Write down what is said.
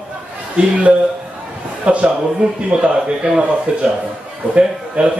Facciamo l'ultimo tag che è una passeggiata, ok? E alla fine.